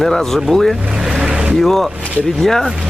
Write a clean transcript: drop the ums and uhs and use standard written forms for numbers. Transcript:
Не раз вже були. Його рідня.